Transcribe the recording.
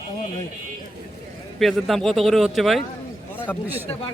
পেঁয়াজের দাম কত করে হচ্ছে ভাই? 2600।